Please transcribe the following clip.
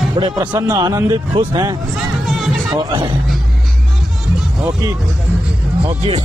बड़े प्रसन्न, आनंदित, खुश हैं। और हॉकी।